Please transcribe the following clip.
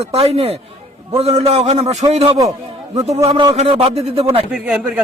তাই নিয়ে প্রয়োজন হলে ওখানে আমরা শহীদ হব, তবু আমরা ওখানে বাদ দিতে দেবো না। এমপির।